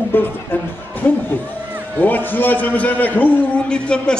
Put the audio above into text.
120. Watch the lights en we zijn weg. Hoe niet de beste.